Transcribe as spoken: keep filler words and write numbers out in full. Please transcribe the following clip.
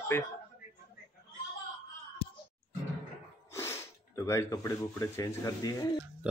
पे। तो गाइस कपड़े वपड़े चेंज कर दिए। तो।